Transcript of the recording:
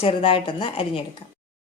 ചെറുതായിട്ടൊന്ന് അരിഞ്ഞെടുക്കാം.